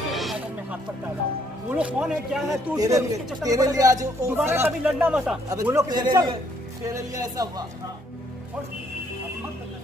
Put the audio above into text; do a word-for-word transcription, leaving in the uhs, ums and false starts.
Matter में हाथ पड़ता है। वो लोग कौन है क्या है तू तेरे लिए तेरे लिए आज दोबारा कभी लड़ना मत। वो लोग तेरे लिए तेरे लिए ऐसा हुआ। हाँ। और अब मत।